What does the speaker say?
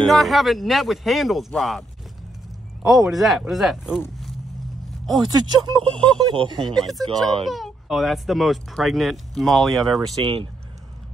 Not have a net with handles, Rob. Oh, what is that? What is that? Ooh. Oh, it's a jumbo molly. Oh my God. Oh, that's the most pregnant molly I've ever seen.